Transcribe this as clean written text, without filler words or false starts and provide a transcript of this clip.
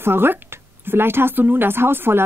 Verrückt. Vielleicht hast du nun das Haus voller